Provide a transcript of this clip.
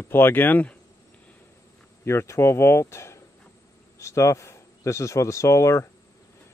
Plug in your 12 volt stuff. This is for the solar.